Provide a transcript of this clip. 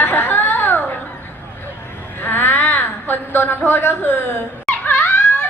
คนโดนทำโทษก็คือ